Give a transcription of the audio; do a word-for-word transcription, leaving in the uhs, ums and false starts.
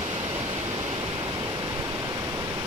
(no speech)